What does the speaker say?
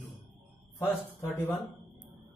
First 31.